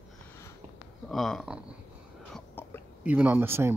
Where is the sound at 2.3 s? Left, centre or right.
Centre.